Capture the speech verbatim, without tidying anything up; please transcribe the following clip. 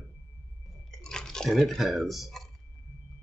And it has